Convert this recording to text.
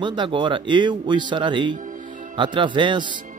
Manda agora, eu os sararei. Através